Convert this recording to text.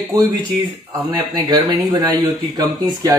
कोई भी चीज़ हमने अपने घर में नहीं बनाई होती, कंपनीज के।